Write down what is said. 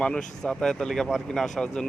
মানুষ যাতায়াতের লিগে পার্কিং আসার জন্য।